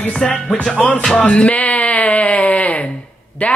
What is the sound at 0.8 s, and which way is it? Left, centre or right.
Speech, left.